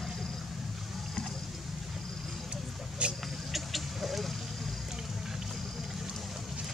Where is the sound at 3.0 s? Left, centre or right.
Right.